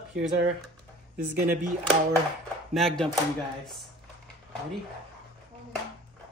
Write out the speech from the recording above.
This is gonna be our mag dump for you guys. Ready?